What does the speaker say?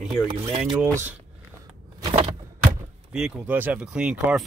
And here are your manuals. Vehicle does have a clean Carfax.